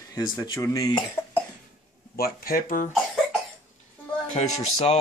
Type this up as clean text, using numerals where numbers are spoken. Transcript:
Is that you'll need black pepper, kosher salt.